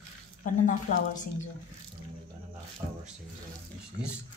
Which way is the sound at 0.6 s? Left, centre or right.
Left.